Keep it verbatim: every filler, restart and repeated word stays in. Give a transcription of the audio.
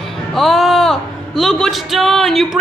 Oh, look what you done! You.